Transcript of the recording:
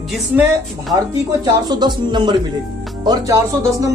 जिसमें भारती को 410 नंबर मिले और 410 नंबर।